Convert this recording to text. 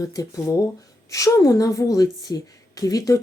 Тепло. Чому на вулиці квіточки?